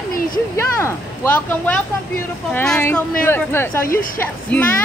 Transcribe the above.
Means you young. Welcome, welcome, beautiful Hey, Costco member. Look, look. So you smile.